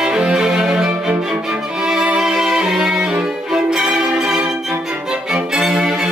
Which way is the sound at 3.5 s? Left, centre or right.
Centre.